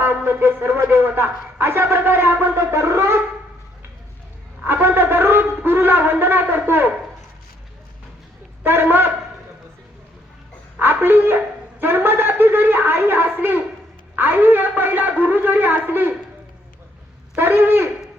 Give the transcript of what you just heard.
म्हणजे सर्व देवता. अशा प्रकारे आपण तर दररोज गुरुला वंदना करतो. तर मग आपली जन्मदाती जरी आई असली, आई हे पहिला गुरु जरी असली, तरीही.